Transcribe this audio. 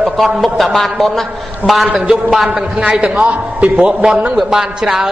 ប្រកបមុខតែបានបុណ្យណា បានទាំងយប់បានទាំងថ្ងៃទាំងអស់ ពីព្រោះបុណ្យហ្នឹងវាបានច្រើន។